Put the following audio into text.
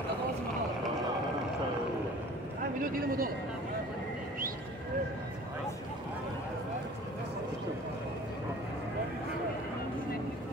Da dolazimo dole. Ajmo ljudi, idemo dole.